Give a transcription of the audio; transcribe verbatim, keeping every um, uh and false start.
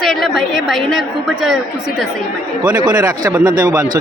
એટલે ભાઈ, એ ભાઈને ખૂબ જ ખુશી થશે એ માટે. કોને કોને રક્ષાબંધન તમે બાંધશો?